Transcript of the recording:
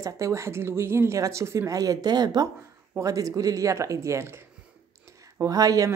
تعطي واحد اللوين اللي غتشوفي معايا دابا وغادي تقولي لي الرأي ديالك. وهاهي.